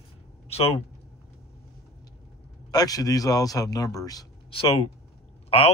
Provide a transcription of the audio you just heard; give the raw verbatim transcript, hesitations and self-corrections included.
So actually these aisles have numbers. So aisle